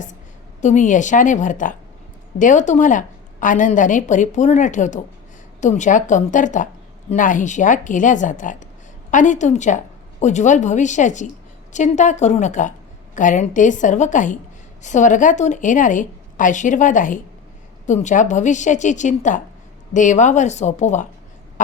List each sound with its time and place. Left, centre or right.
0.6 s a woman's voice: left